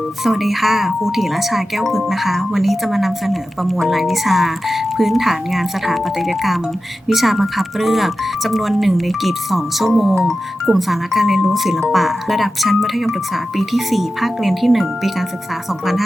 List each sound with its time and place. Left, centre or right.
0.3 s speech: centre